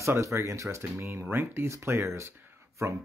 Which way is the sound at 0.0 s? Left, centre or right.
Right.